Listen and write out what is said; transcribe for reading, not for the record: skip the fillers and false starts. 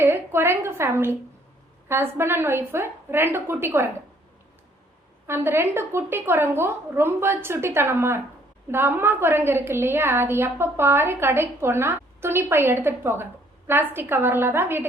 குரங்கு family, husband and wife, ரெண்டு குட்டி குரங்கு. அந்த ரெண்டு குட்டி குரங்கும் ரொம்ப சுட்டித்தனமாக இருக்கும். இந்த அம்மா குரங்கு இருக்கு இல்லையா, அது எப்போ பாரு கடைக்கு போனால் துணிப்பை எடுத்துகிட்டு போகாது, பிளாஸ்டிக் கவரில் தான் வீட்டுக்கு.